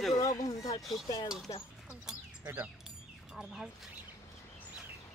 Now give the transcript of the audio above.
লবণ ধর তেল দাও। এটা আর ভাজ।